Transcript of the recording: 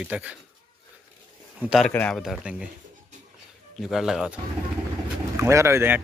अभी तक उतार कर यहाँ पे धर देंगे, जुगाड़ लगा था। यहाँ।